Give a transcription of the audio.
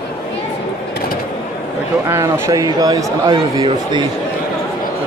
Very cool. And I'll show you guys an overview of the